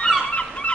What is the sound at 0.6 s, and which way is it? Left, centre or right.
Fowl, left.